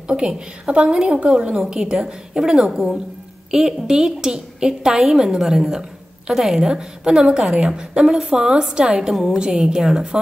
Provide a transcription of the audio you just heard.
Okay, അപ്പോൾ അങ്ങനെയൊക്കെ ഉള്ള നോക്കിയിട്ട് ഇവിടെ നോക്കൂ, ഈ dt, ഈ ടൈം എന്ന് പറയുന്നത്, അതായത് ഇപ്പം നമുക്കറിയാം നമ്മൾ ഫാസ്റ്റായിട്ട് മൂവ് ചെയ്യുകയാണ്.